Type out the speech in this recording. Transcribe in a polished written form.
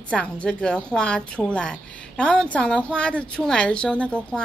长这个花出来，然后长了花的出来的时候，那个花。